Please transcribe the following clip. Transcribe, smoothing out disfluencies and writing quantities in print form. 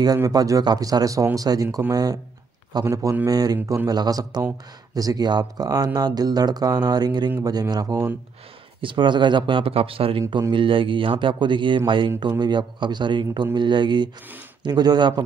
मेरे पास जो है काफ़ी सारे सॉन्ग्स हैं जिनको मैं अपने फ़ोन में रिंगटोन में लगा सकता हूँ, जैसे कि आपका आना दिल धड़काना रिंग रिंग बजे मेरा फ़ोन। इस प्रकार से गाइस आपको यहाँ पे काफ़ी सारी रिंगटोन मिल जाएगी। यहाँ पे आपको देखिए माई रिंगटोन में भी आपको काफ़ी सारी रिंगटोन मिल जाएगी। इनको जो है आप।